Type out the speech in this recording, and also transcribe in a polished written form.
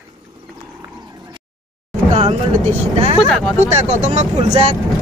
Amo luti sida. Phuta kotorma. Phuta kotorma phuljak.